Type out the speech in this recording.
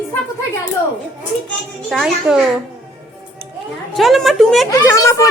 কোথায় গেল? তাই তো, চলো মা, তুমি একটু জামা।